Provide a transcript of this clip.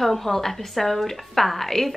Home haul episode 5.